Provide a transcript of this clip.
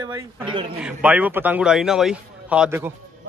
भाई वो पतंग उड़ाई ना भाई, हाथ देखो।